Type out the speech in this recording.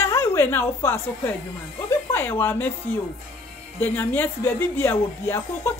Highway na wofaa so kɔ adwuma no, obi kɔ yɛ wɔ ama fie o. Da Nyame ase baabi bi a wɔ bia kooko.